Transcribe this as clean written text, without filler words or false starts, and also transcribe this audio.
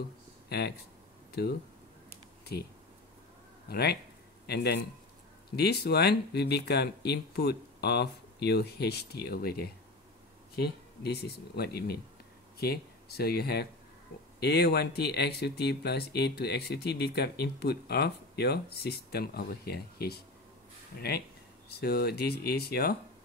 X2 T. Alright, and then this one will become input of your HT over there. Okay, this is what it means. Okay, so you have A1T X2T plus A2 X2T become input of your system over here, H. Alright, so this is your